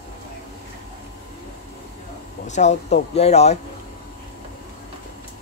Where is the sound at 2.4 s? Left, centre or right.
Left.